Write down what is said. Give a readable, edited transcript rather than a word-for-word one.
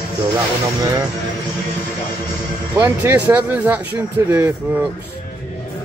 So that one on there. Plenty of sevens action today, folks.